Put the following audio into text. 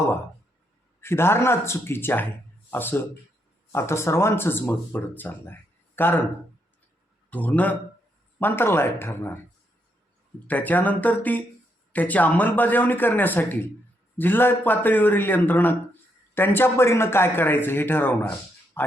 ही धारणाच चुकीची आहे असं आता सर्वांचंच मत पडत चाललं आहे. कारण धोरणं मंत्रालयात ठरणार, त्याच्यानंतर ती त्याची अंमलबजावणी करण्यासाठी जिल्हा पातळीवरील यंत्रणा त्यांच्या परीनं काय करायचं हे ठरवणार.